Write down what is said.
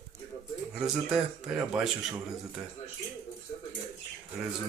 Гризете? Та я бачу, що гризете. Гризуни.